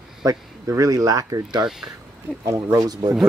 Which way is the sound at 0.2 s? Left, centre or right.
Right.